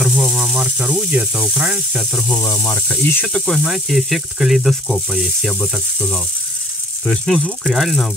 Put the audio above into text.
Торговая марка Руди, это украинская торговая марка. И еще такой, знаете, эффект калейдоскопа есть, я бы так сказал. То есть, ну, звук реально